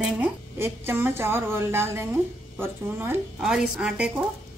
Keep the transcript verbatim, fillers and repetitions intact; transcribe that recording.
देंगे। एक चम्मच और ऑयल डाल देंगे, परचून ऑयल। और इस आटे को।